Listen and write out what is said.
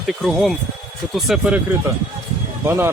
Кругом. Тут усе перекрито. Банар.